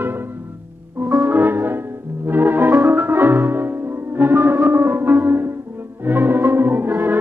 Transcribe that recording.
(no speech)